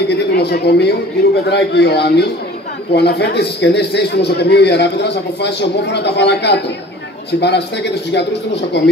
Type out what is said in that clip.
Διοικητή του νοσοκομείου, κ. Πετράκη Ιωάννη, που αναφέρεται στις κενές θέσεις του νοσοκομείου Ιεράπετρας, αποφάσισε ομόφωνα τα παρακάτω. Συμπαραστέκεται στους γιατρούς του νοσοκομείου.